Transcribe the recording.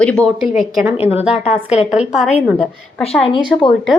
ഒരു ബോട്ടിൽ വെക്കണം എന്നുള്ളത് ആ ടാസ്ക് ലെറ്ററിൽ പറയുന്നുണ്ട്. പക്ഷെ അനീഷ് പോയിട്ട്